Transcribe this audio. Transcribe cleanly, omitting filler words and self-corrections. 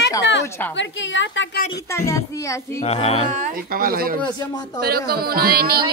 Porque yo hasta carita le hacía así. Ajá. Y nosotros le hacíamos hasta Pero como uno de niño.